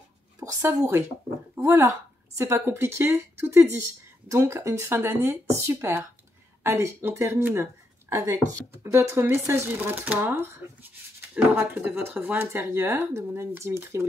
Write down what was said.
Pour savourer. Voilà, c'est pas compliqué, tout est dit. Donc, une fin d'année super. Allez, on termine avec votre message vibratoire, l'oracle de votre voix intérieure, de mon ami Dimitri.